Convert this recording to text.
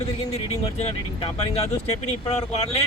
తిరిగింది. Reading original, reading tampering కాదు. Stepney ఇప్పటివరకు వాడలే.